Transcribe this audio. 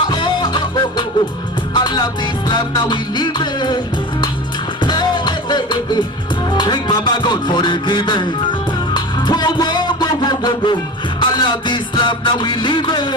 Oh, oh, oh, oh, oh. I love this life now we live it. Hey, hey, hey, hey, hey. Thank Baba God for the giving. Whoa, whoa, whoa, whoa, whoa, whoa. I love this life now we live it.